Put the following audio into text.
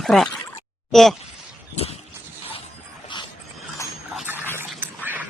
Re. Ye.